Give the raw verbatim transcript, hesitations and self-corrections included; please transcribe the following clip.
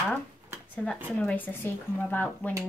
So that's an eraser so you can rub out when you